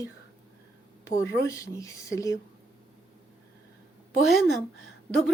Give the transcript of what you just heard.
Порожніх слів. По генам добро.